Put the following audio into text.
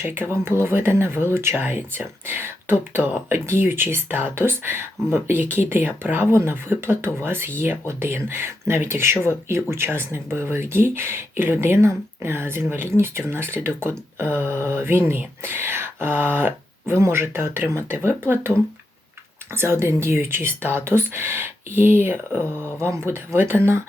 Яке вам було видане, вилучається. Тобто діючий статус, який дає право на виплату, у вас є один, навіть якщо ви і учасник бойових дій, і людина з інвалідністю внаслідок війни. Ви можете отримати виплату за один діючий статус, і вам буде видана.